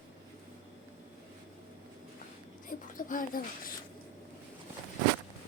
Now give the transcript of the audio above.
Ve burada perde var.